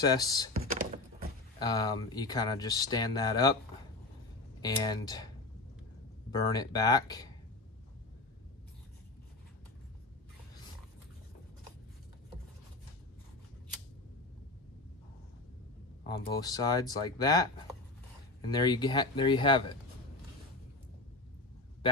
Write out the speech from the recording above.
You kind of just stand that up and burn it back. On both sides like that. And there you have it.